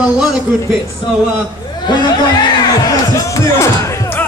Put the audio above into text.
A lot of good bits, so we're not going anywhere. Let's just clear out.